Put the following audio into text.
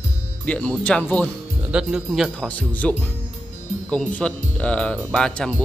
Điện 100V, đất nước Nhật họ sử dụng, công suất 340.